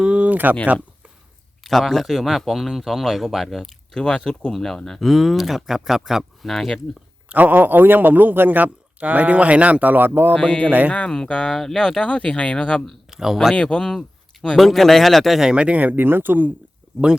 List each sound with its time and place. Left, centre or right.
0.0 s speech: right
1.6 s speech: centre
3.9 s speech: centre
7.3 s a man's voice: right
10.3 s speech: centre
10.7 s a man's voice: right
10.9 s speech: centre
12.0 s speech: left
13.1 s speech: centre
13.6 s speech: centre
14.6 s speech: centre
15.4 s a man's voice: centre; by 16.5 s right